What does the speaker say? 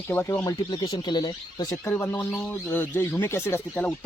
केव्हा केव्हा मल्टिप्लिकेशन केलेलं आहे. तर शेतकरी बांधवांनो, जे ह्युमिक ॲसिड असते त्याला उत्तम.